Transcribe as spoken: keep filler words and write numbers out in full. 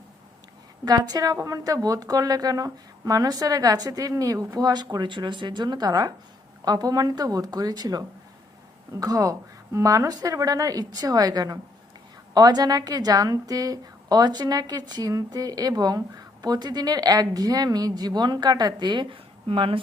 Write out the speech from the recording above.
গাছেরা অপমানিত বোধ করলে কেন? মানুষেরা গাছেদের নিয়ে উপহাস করেছিল, সেজন্য তারা অপমানিত বোধ করেছিল। ঘ, মানুষের বেড়ানোর ইচ্ছে হয় কেন? অজানাকে জানতে, অচেনাকে চিনতে এবং প্রতিদিনের একঘেয়েমি জীবন কাটাতে মানুষ।